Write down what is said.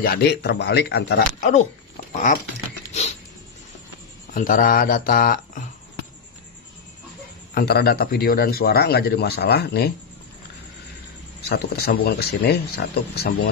Jadi terbalik antara, aduh maaf, antara data video dan suara nggak jadi masalah nih. Satu kita sambungkan ke sini, satu kita sambungkan.